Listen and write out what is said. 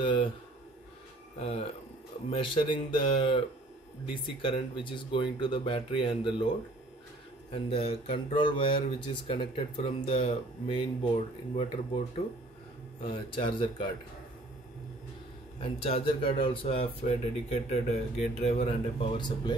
Measuring the DC current which is going to the battery and the load, and the control wire which is connected from the main board, inverter board, to charger card. And charger card also have a dedicated gate driver and a power supply.